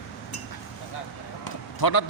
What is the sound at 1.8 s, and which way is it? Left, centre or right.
Speech, left.